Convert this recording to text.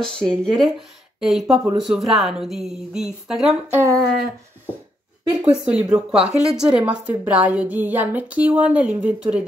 Scegliere il popolo sovrano di Instagram per questo libro qua che leggeremo a febbraio di Ian McEwan, L'inventore